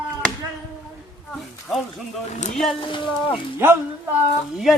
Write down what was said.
চল সুন্দরী। ইয়াল্লা। ইয়াল্লা।